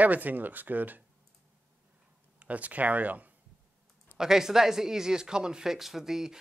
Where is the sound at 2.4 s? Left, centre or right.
Right.